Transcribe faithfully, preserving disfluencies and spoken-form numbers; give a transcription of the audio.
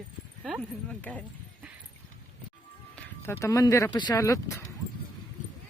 मग काय. तर आता मंदिरापाशी आलोत.